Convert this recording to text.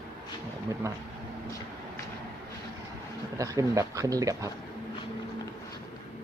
โอ้โหมืดมาก ก็จะขึ้นแบบขึ้นเหลือบครับ